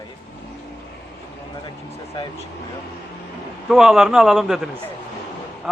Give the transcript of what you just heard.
Şimdi onlara kimse sahip çıkmıyor. Dualarını alalım dediniz.